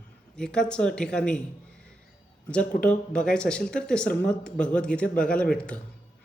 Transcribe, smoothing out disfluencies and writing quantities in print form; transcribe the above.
एकाच ठिकाणी जर कुठं बघायचं असेल तर ते श्रीमद भगवद्गीतेत बघायला भेटतं.